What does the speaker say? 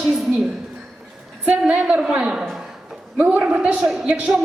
6 днів. Це ненормально. Ми говоримо про те, що якщо